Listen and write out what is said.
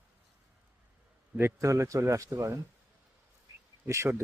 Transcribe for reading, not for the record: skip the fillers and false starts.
দেখতে হলে চলে আসতে পারেন ঈশ্বরদী।